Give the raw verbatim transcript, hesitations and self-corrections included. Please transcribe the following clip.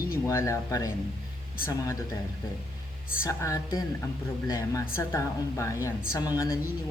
Naniniwala pa rin sa mga Duterte. Sa atin ang problema, sa taong bayan, sa mga naniniwala.